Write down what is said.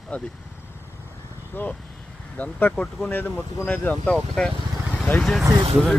అది. సో ఇదంతా కొట్టుకునేది మొత్తుకునేది అంతా ఒకటే. దయచేసి.